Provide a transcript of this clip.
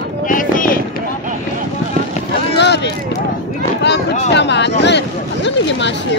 That's it. I love it. Fuck what you talking about. I love it. Let me get my shit.